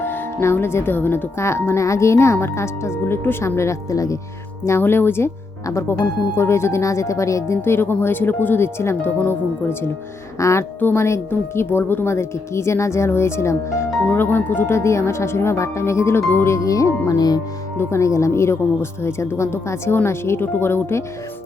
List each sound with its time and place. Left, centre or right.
0.0 s speech: left
4.6 s speech: left
10.4 s a woman's voice: left
14.2 s speech: left
16.6 s speech: left
17.7 s speech: left